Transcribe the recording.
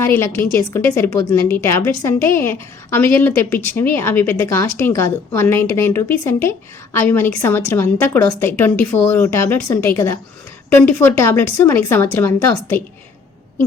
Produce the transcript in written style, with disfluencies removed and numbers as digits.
ఇలా క్లీన్ చేసుకుంటే సరిపోతుందండి. ట్యాబ్లెట్స్ అంటే అమెజాన్లో తెప్పించినవి, అవి పెద్ద కాస్ట్ ఏం కాదు. 199 రూపీస్ అంటే అవి మనకి సంవత్సరం అంతా కూడా వస్తాయి. 24 ట్యాబ్లెట్స్ ఉంటాయి కదా, 24 ట్యాబ్లెట్స్ మనకి సంవత్సరం అంతా వస్తాయి.